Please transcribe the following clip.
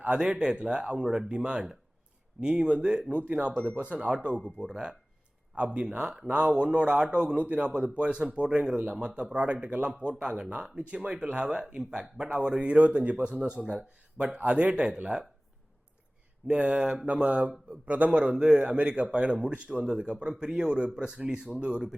அதே டயத்தில் அவங்களோட டிமாண்ட், நீ வந்து 140% ஆட்டோவுக்கு போடுற அப்படின்னா, நான் உன்னோட ஆட்டோவுக்கு 140% போடுறேங்கிறதுல மற்ற ப்ராடக்ட்டுக்கெல்லாம் போட்டாங்கன்னா நிச்சயமாக it will have a impact. But அவர் 25% தான் சொல்கிறார். பட் அதே டயத்தில் நம்ம பிரதமர் வந்து அமெரிக்கா பயணம் முடிச்சுட்டு வந்ததுக்கப்புறம் பெரிய ஒரு ப்ரெஸ் ரிலீஸ் வந்து ஒரு